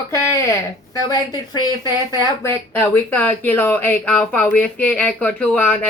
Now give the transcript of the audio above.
Okay, 73 CSF Victor Kilo 8 Alpha Whiskey Echo 21.